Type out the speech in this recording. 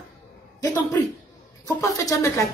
Je t'en prie. Faut pas faire tu vas mettre la